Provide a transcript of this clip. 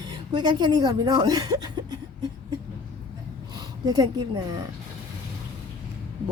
คุยกันแค่นี้ก่อนพี่น้อง เจอกันคลิปหน้า